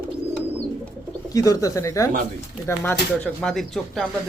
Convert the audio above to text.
কি ধরতেছেন এটা? মাদি। এটা মাদি দর্শক, মাদির চোখটা আমরা।